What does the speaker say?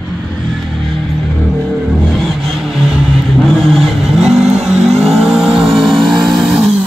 (no speech)